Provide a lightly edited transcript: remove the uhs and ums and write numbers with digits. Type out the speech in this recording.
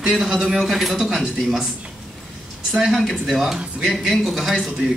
定の歯止めをかけたと感じています。地裁判決では原告敗訴という。